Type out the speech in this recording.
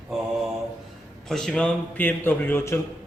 보시면 BMW.